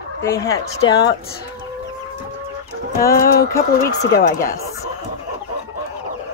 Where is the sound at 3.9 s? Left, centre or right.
Left.